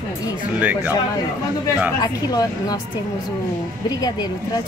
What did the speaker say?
Isso, Legal. Tá. Aqui nós temos o brigadeiro tradicional.